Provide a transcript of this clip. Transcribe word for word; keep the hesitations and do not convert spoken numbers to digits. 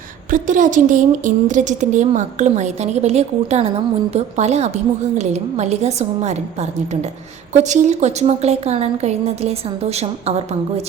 പൃഥ്വിരാജിന്റെയും ഇന്ദ്രജിത്തിന്റെയും മക്കളുമായി തനിക്ക് വലിയ കൂട്ടാണെന്നും മുൻപ് പല അഭിമുഖങ്ങളിലും മല്ലിക സുകുമാരൻ പറഞ്ഞിട്ടുണ്ട്. കൊച്ചിയിൽ കൊച്ചുമക്കളെ കാണാൻ കഴിയുന്നതിലെ സന്തോഷം അവർ പങ്കുവച്ചു.